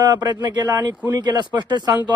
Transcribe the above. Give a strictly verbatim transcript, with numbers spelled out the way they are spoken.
प्रयत्न केला आणि कुणी केला स्पष्टच सांगतो.